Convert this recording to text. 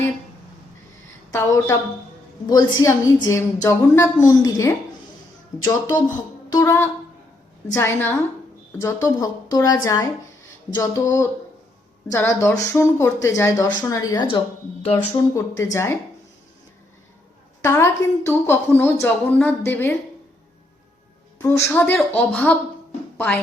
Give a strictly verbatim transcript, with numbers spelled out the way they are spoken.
তাও ওটা বলছি আমি যে জগন্নাথ মন্দিরে যত ভক্তরা যায় না, যত ভক্তরা যায়, যত যারা দর্শন করতে যায়, দর্শনারীরা দর্শন করতে যায়, তারা কিন্তু কখনো জগন্নাথ দেবের প্রসাদের অভাব পায়।